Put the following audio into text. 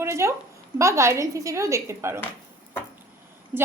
করে যাও বা গাইডেন্স হিসেবেও দেখতে পারো।